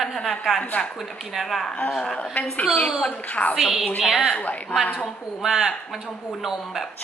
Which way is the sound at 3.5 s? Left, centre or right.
Centre.